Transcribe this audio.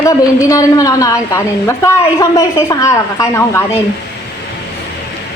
Gabi, hindi na rin naman ako nakain kanin. Basta isang beses sa isang araw, kakain akong kanin.